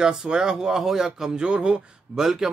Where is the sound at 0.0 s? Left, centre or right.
Centre.